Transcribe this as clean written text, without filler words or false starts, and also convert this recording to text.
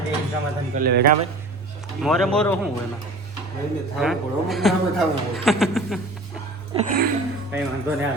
સમાધાન કરી લેવાય. કાં ભાઈ, મોરે મોરો શું હોય એમાં? થવું પડે, અમુક નામે થવું પડે. કઈ વાંધો નહીં.